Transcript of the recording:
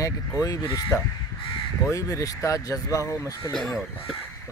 कि कोई भी रिश्ता जज्बा हो, मुश्किल नहीं होता।